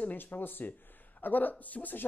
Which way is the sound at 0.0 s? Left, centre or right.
Left.